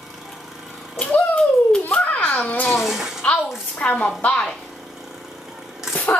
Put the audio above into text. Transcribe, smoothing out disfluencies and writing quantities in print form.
Woo, mom! I was crack my body.